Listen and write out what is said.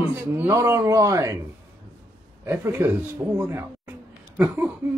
Not online. Africa has fallen out.